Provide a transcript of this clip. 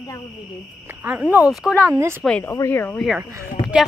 Down with me, dude. I don't know. Let's go down this way. Over here, over here.